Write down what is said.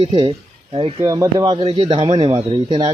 इथे एक मध्यम आकाराची धामण आहे, मात्र इथे.